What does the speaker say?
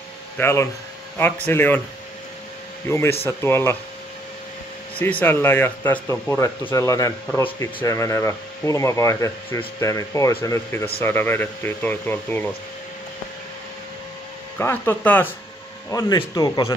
Täällä on akseli on jumissa tuolla sisällä ja tästä on purettu sellainen roskikseen menevä kulmavaihdesysteemi pois ja nyt pitäisi saada vedettyä toi tuolta ulos. Kahto taas, onnistuuko se.